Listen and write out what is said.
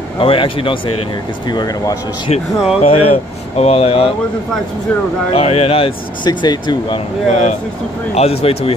Oh wait, actually don't say it in here because people are gonna watch this shit. Oh, okay. Oh, well, like, I wasn't 520, guys. Oh yeah, no, it's 682. I don't know. Yeah, 623. I'll just wait till we.